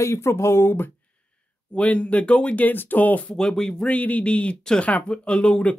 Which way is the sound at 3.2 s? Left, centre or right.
Centre.